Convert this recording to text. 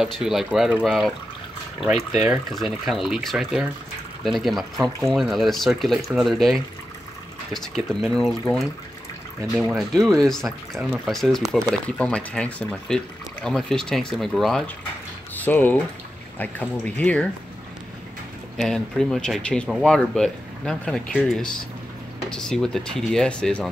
Up to like right about right there, because then it kind of leaks right there. Then I get my pump going, I let it circulate for another day just to get the minerals going. And then what I do is, like, I don't know if I said this before, but I keep all my tanks in my all my fish tanks in my garage. So I come over here and pretty much I change my water, but now I'm kind of curious to see what the TDS is on.